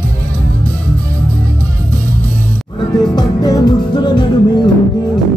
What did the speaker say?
పడితే పట్టే ముద్దుల నడుమే.